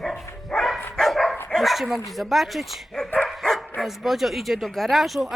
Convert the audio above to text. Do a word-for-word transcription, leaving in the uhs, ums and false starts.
Byście mogli zobaczyć. Teraz Bodzio idzie do garażu.